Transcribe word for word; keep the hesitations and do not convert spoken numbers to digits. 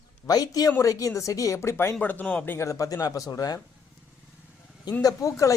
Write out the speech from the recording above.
வைத்திய முறைக்கு இந்த செடியை எப்படி பயன்படுத்தணும் அப்படிங்கிறத பற்றி நான் இப்போ சொல்கிறேன். இந்த பூக்களை.